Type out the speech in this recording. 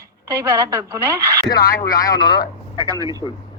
Te íbare beggúne. আঁই হই, আঁই অনরে এক্কান জিনিস হই।